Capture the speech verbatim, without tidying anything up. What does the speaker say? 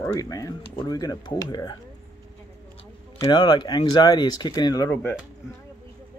Worried, man. What are we gonna pull here? You know, like anxiety is kicking in a little bit.